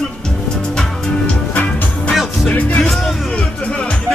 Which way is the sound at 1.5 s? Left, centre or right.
Left.